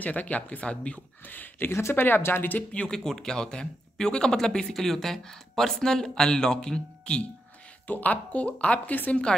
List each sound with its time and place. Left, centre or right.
0.0 s speech: left
1.2 s speech: left
1.7 s speech: left
2.9 s speech: centre
7.8 s speech: left